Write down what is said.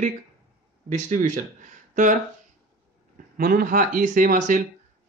Distribution. तर म्हणून हा ई सेम असेल.